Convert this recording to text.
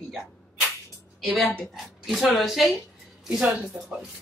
Y ya. Y voy a empezar. Y solo es Shein y solo es este haul.